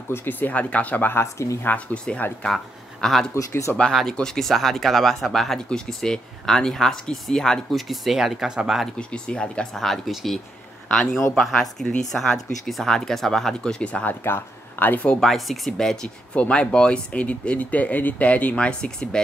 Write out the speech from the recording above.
Kuski se radical shabahaski ni haski se radical. Ahadi kuski so bahadi kuski sahadi kalabasa bahadi kuski se ani haski si hadi kuski se radical sabahadi kuski si radical sahadi kuski ani oba haski li sahadi kuski sahadi sabahadi kuski sahadi. Ali for buy six bet for my boys and 30 my six bet.